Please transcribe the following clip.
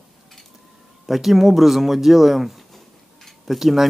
Таким образом мы делаем такие.